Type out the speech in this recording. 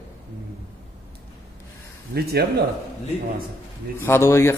Litiya bular. Litiy. Ходовой ga.